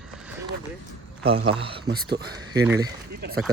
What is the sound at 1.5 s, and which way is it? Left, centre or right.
Speech, centre.